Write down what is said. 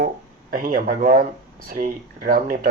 અહીંયા ભગવાન શ્રી રામની.